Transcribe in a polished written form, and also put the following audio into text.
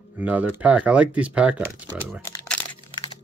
Another pack. I like these pack arts, by the way.